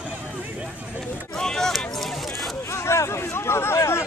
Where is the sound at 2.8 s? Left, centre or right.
Left.